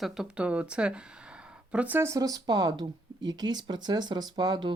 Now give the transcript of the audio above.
Тобто це процес розпаду, якийсь процес розпаду.